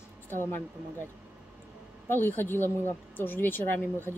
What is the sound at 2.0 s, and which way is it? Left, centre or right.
Speech, left.